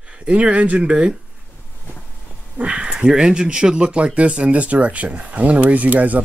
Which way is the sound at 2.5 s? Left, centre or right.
Right.